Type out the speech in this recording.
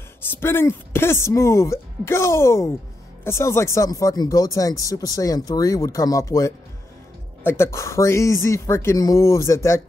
Spinning piss move, go! That sounds like something fucking Gotenks Super Saiyan 3 would come up with. Like the crazy freaking moves that that